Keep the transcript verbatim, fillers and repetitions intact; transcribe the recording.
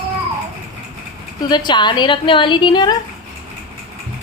तू तो चाय नहीं रखने वाली थी ना रे।